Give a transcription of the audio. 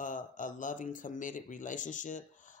a loving, committed relationship.